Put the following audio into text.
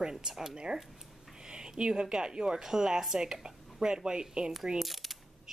Print on there. You have got your classic red, white, and green.